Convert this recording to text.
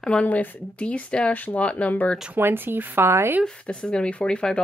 I'm on with Destash lot number 25. This is going to be $45.